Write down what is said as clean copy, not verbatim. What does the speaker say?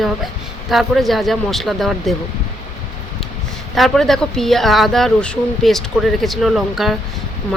হবে, তারপরে যা যা মশলা দেওয়ার দেবো। তারপরে দেখো আদা রসুন পেস্ট করে রেখেছিলো, লঙ্কা।